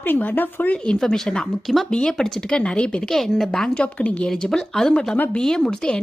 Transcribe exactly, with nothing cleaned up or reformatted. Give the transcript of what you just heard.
அப்படிங்கிற full information தான். முக்கியமாக பிஏ படிச்சுட்டு இருக்க நிறைய பேருக்கு என்ன பேங்க் ஜாப்க்கு நீங்கள் எலிஜிபிள், அது மட்டும் இல்லாமல் பிஏ முடிச்சுட்டு.